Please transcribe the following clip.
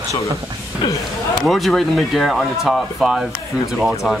So good. What would you rate the McGarrett on your top 5 foods of all time?